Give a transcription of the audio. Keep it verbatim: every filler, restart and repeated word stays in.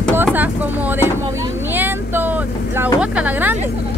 Cosas como de movimiento, la otra, la grande.